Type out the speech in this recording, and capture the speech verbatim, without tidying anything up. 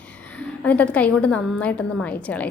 എന്നിട്ടത് കൈ കൊണ്ട് നന്നായിട്ടൊന്ന് മായ്ച്ച് കളയുക.